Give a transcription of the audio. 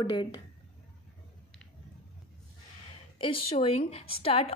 Is showing start.